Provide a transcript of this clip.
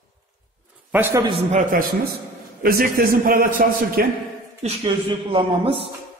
Başka bir zımpara taşımız. Özellikle zımparada çalışırken iş gözlüğü kullanmamız.